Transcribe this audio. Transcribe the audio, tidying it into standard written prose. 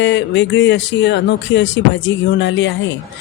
वेगळी अशी अनोखी अशी भाजी घेऊन आली आहे.